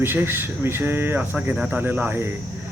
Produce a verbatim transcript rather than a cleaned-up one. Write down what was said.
विशेष विषय असा घेण्यात आलेला आहे.